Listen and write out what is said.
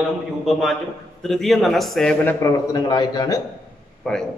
രൂപമാറ്റം, തൃതീയം എന്ന് പറഞ്ഞാൽ സേവന പ്രവർത്തനങ്ങളായിട്ടാണ് പറയുന്നത്.